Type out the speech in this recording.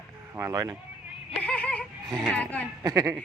ประมาณ100 หาก่อน